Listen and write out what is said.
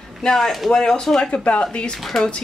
Now, what I also like about these